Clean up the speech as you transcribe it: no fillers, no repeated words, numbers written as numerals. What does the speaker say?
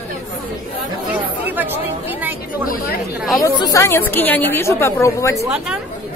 Сливочный виной. А вот сусанинский я не вижу, попробовать. Вот он.